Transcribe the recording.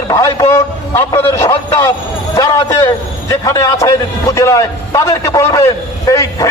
ভাই বোন, আপনাদের সন্তান যারা যেখানে আছেন উপজেলায়, তাদেরকে বলবেন এই।